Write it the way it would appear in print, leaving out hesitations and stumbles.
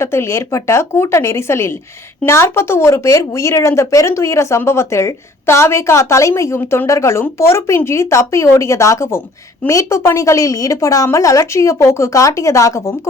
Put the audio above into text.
ஏற்பட்ட கூட்ட நெரிசலில் 41 பேர் உயிரிழந்த பெருந்துயர சம்பவத்தில் தவெக தலைமையும் தொண்டர்களும் பொறுப்பின்றி தப்பியோடியதாகவும் மீட்புப் பணிகளில் ஈடுபடாமல் அலட்சிய போக்கு காட்டியதாகவும்.